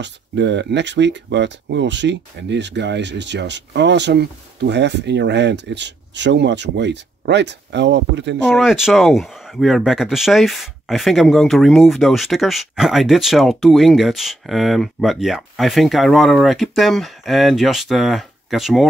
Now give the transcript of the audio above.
The next week, but we will see. And this, guys, is just awesome to have in your hand. It's so much weight. Right, I'll put it in the safe. Alright, so we are back at the safe. I think I'm going to remove those stickers. I did sell 2 ingots, but yeah, I think I rather keep them and just get some more.